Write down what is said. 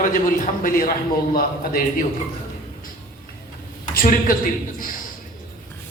റജബുൽ ഹംബലി റഹിമഹുല്ലാഹ് അത് എഴുതി വെക്കുന്നത്. ചുരുക്കത്തിൽ.